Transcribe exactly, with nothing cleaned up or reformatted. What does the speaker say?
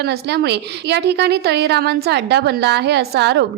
नसल्यामुळे या ठिकाणी तळीरामांचा अड्डा बनला आहे, असा आरोप.